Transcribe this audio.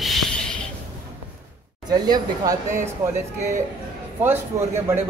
चलिए अब दिखाते हैं इस कॉलेज के फर्स्ट फ्लोर के बड़े।